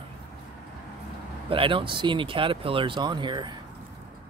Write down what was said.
But I don't see any caterpillars on here.